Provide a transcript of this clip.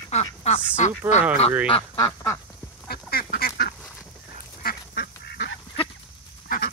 Super hungry.